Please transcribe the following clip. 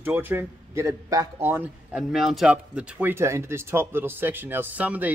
Door trim, get it back on and mount up the tweeter into this top little section. Now some of these